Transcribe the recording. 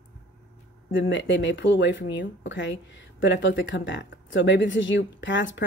They may pull away from you, okay? But I feel like they come back. So maybe this is you, past, present.